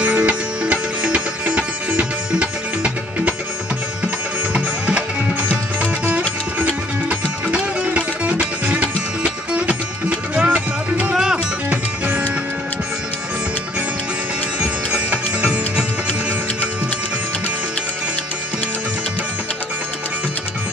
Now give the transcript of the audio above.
(no speech)